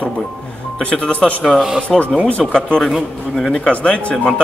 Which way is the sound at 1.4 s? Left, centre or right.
Centre.